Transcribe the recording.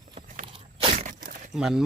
มัน